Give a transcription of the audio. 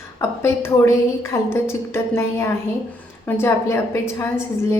अप्पे थोडेही खालतं चिकटत नाही आहे, म्हणजे आपले अप्पे छान शिजले.